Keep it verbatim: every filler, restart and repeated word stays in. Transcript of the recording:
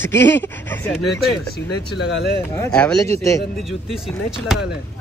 की? सीने च सीने च लगा ले। हाँ, ए वाले जूते? सिमरन दी जुत्ती सीने च लगा ले।